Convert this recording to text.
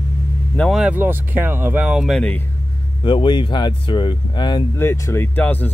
Now I have lost count of how many that we've had through, and literally dozens.